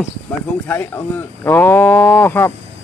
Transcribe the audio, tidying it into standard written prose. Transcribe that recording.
บ้านธงชัยเอาเถอะ อ๋อ ครับ